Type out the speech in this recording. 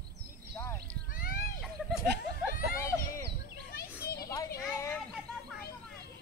ได้ ไล่เอง